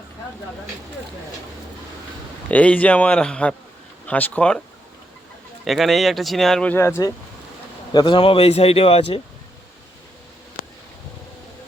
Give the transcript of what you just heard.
এই যে আমার হাঁসখড়, এখানে এই একটা চীনা হাঁস বসে আছে, যত সম্ভব এই সাইডেও আছে।